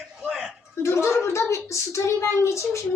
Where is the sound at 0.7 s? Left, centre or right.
Left.